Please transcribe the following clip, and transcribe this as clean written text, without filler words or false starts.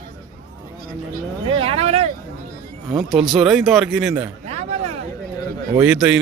తొలసూరా ఇంతవరకు ఈనిందా? ఓ ఈత.